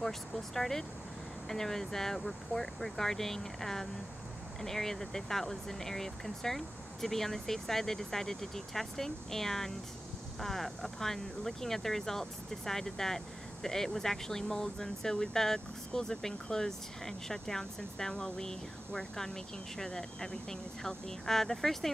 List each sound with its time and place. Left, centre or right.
0.0 s speech: centre